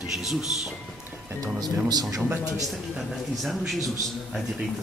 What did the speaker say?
De Jesus. Então nós vemos São João Batista que está batizando Jesus. À direita.